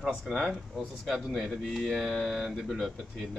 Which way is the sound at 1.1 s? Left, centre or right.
Centre.